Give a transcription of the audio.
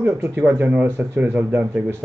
Tutti quanti hanno la stazione saldante questa.